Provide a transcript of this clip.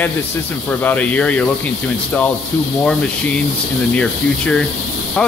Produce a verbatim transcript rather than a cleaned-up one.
Had this system for about a year. You're looking to install two more machines in the near future. How